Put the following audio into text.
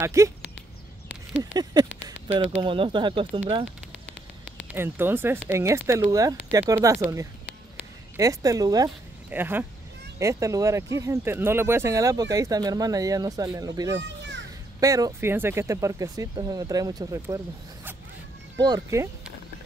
Aquí. Pero como no estás acostumbrada. Entonces, en este lugar, ¿te acordás, Sonia? Este lugar, ajá, este lugar aquí, gente, no le voy a señalar porque ahí está mi hermana y ella no sale en los videos. Pero fíjense que este parquecito me trae muchos recuerdos. Porque